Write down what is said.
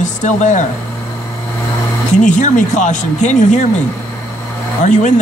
Still there? Can you hear me, Caution? Can you hear me? Are you in